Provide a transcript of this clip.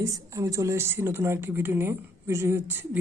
আমি চলে এসেছি নতুন আরেকটি ভিডিও নিয়ে। ভিডিও।